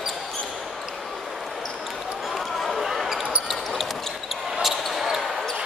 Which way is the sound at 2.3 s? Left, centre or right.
Centre.